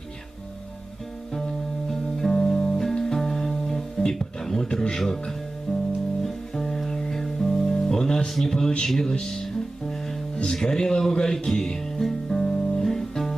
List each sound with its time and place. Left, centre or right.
1.3 s music: centre
10.3 s speech: centre
11.1 s music: centre